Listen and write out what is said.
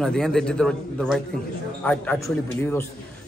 At the end, they did the right thing. I truly believe those.